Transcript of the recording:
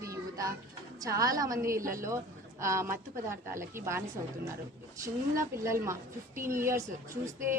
యువత చాలామంది ఇళ్లలో మత్తు పదార్థాలకి బానిస అవుతున్నారు. చిన్న పిల్లలు మా 15 ఇయర్స్ చూస్తే.